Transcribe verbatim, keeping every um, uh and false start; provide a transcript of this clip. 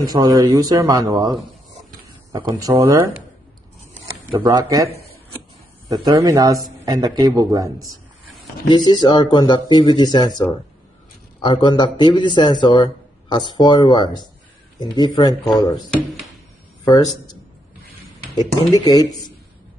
Controller user manual, the controller, the bracket, the terminals, and the cable glands. This is our conductivity sensor. Our conductivity sensor has four wires in different colors. First, it indicates